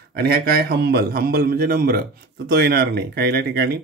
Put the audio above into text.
आणि ह्या काय? हंबल. हंबल म्हणजे नम्र, तर तो येणार नाही. काय या ठिकाणी?